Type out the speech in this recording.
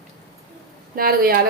4 యాలకులు.